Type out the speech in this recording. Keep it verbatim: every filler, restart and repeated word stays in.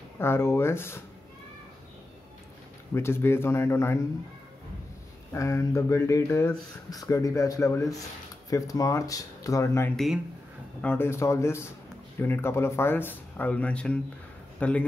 Arrow O S, which is based on Android nine, and the build date is, security patch level is fifth March two thousand nineteen. Now to install this, you need a couple of files. I will mention the link.